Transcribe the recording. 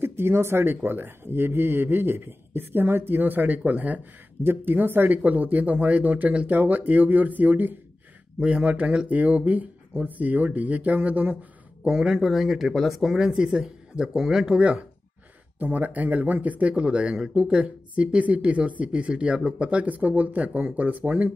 तीनों side equal है, ये भी, ये भी, ये भी, इसकी हमारी तीनों साइड इक्वल हैं। जब तीनों साइड इक्वल होती हैं तो हमारे दोनों ट्रायंगल क्या होगा, AOB और COD। वही हमारा ट्रायंगल AOB और COD, ये क्या होंगे, दोनों कॉन्ग्रेंट हो जाएंगे triple S congruency से। जब कॉन्ग्रेंट हो गया तो हमारा एंगल 1 किसके इक्वल हो जाएगा, एंगल 2 के, CPCT से। और CPCT आप लोग पता है किसको बोलते हैं, कॉरस्पॉन्डिंग।